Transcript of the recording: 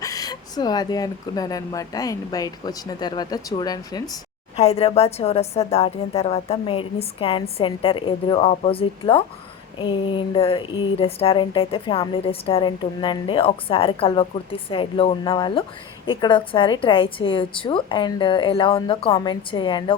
So అదే అనుకున్నాను అనమాట. అండ్ బయటకు వచ్చిన తర్వాత చూడండి ఫ్రెండ్స్, హైదరాబాద్ చౌరస్తా దాటిన తర్వాత మేడిని స్కాన్ సెంటర్ ఎదురు ఆపోజిట్లో అండ్ ఈ రెస్టారెంట్ అయితే ఫ్యామిలీ రెస్టారెంట్ ఉందండి. ఒకసారి కల్వకుర్తి సైడ్లో ఉన్న వాళ్ళు ఇక్కడ ఒకసారి ట్రై చేయొచ్చు. అండ్ ఎలా ఉందో కామెంట్ చేయండి.